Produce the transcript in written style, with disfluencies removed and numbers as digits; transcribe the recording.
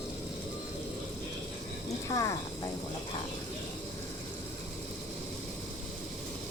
นี่ค่ะใบโหระพา